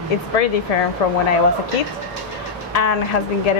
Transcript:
It's very different from when I was a kid and has been getting